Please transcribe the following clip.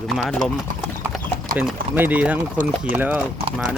รือม้าล้ม เป็นไม่ดีทั้งคนขี่แล้วก็ม้า